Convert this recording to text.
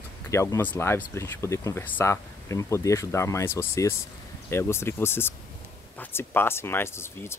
Criar algumas lives pra gente poder conversar, pra eu poder ajudar mais vocês. Eu gostaria que vocês participassem mais dos vídeos.